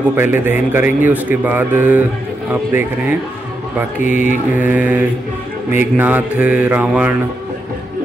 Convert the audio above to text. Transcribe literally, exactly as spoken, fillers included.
को पहले दहन करेंगे, उसके बाद आप देख रहे हैं बाकी मेघनाथ, रावण।